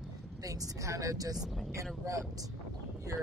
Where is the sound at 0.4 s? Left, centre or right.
Right.